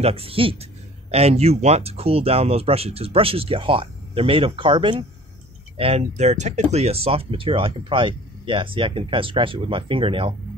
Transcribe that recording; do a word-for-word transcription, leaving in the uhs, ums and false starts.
Conducts heat, and you want to cool down those brushes because brushes get hot. They're made of carbon and they're technically a soft material. I can probably, yeah, see, I can kind of scratch it with my fingernail.